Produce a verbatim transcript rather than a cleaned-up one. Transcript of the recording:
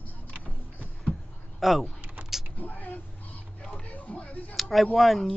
Oh. I won.